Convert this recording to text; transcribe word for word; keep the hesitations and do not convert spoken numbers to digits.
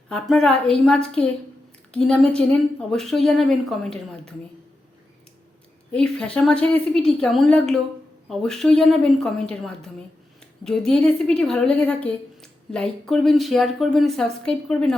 আপনারা এই মাছকে কী নামে চেনেন অবশ্যই জানাবেন কমেন্টের মাধ্যমে। এই ফ্যাসা মাছের রেসিপিটি কেমন লাগলো অবশ্যই জানাবেন কমেন্টের মাধ্যমে। যদি এই রেসিপিটি ভালো লেগে থাকে লাইক করবেন, শেয়ার করবেন, সাবস্ক্রাইব করবেন।